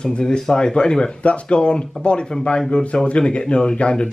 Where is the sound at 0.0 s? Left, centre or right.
Centre.